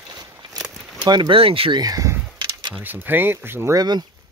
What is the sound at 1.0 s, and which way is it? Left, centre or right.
Speech, right.